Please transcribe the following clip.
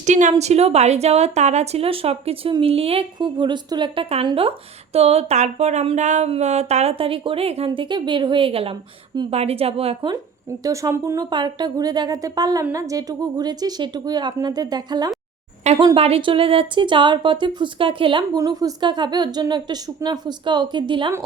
বৃষ্টি নামছিল, বাড়ি যাওয়ার তাড়া ছিল, সব কিছু মিলিয়ে খুব হুলস্থুল একটা কাণ্ড। তো তারপর আমরা তাড়াতাড়ি করে এখান থেকে বের হয়ে গেলাম, বাড়ি যাব এখন। তো সম্পূর্ণ পার্কটা ঘুরে দেখাতে পারলাম না, যেটুকু ঘুরেছি সেটুকুই আপনাদের দেখালাম। এখন বাড়ি চলে যাচ্ছি। যাওয়ার পথে ফুচকা খেলাম, বুনু ফুচকা খাবে, ওর জন্য একটা শুকনা ফুচকা ওকে দিলাম।